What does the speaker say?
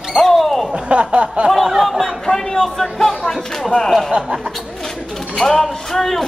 Oh, what a lovely cranial circumference you have! But I'm sure you